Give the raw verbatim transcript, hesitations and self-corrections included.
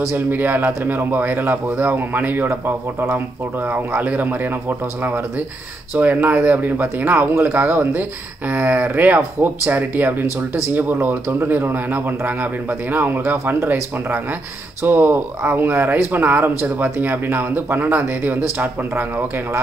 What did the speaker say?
Social media எல்லாத்துலேயுமே ரொம்ப வைரலாக போகுது. அவங்க மனைவியோட ஃபோட்டோலாம் போட்டு அவங்க அழுகிற மாதிரியான ஃபோட்டோஸ்லாம் வருது. ஸோ என்ன ஆகுது அப்படின்னு பார்த்தீங்கன்னா, அவங்களுக்காக வந்து ரே of hope charity அப்படின்னு சொல்லிட்டு சிங்கப்பூரில் ஒரு தொண்டு நிறுவனம் என்ன பண்ணுறாங்க அப்படின்னு பார்த்தீங்கன்னா, அவங்களுக்காக ஃபண்ட் ரைஸ் பண்ணுறாங்க. ஸோ அவங்க ரைஸ் பண்ண ஆரம்பித்தது பார்த்தீங்க அப்படின்னா வந்து பன்னெண்டாம் தேதி வந்து ஸ்டார்ட் பண்ணுறாங்க. ஓகேங்களா?